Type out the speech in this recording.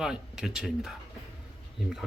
개체입니다. 이미.